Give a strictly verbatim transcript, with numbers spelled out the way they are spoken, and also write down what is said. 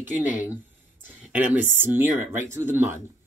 Your name, and I'm gonna smear it right through the mud.